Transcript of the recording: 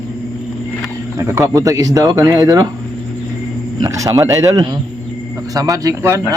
Nakakuha po tag isda oh kaniya, idol oh. Nakasamad, idol. Nakasamad si Kwan.